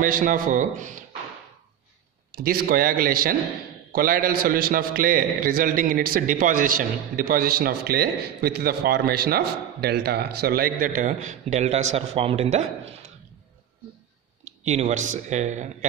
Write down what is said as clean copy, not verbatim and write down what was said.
Formation of this coagulation, colloidal solution of clay resulting in its deposition of clay with the formation of delta. So like that, deltas are formed in the universe,